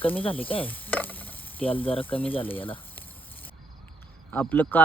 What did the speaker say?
कमी झाले काय तेल जरा कमी झालं याला. आपलं.